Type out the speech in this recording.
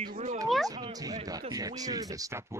17.exe has stopped.